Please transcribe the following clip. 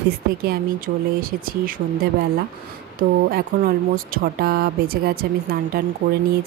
Office থেকে আমি চলে এসেছি সন্ধেবেলা। তো এখন অলমোস্ট 6টা বেজে গেছে, আমি স্নান টান করে নিয়েছি।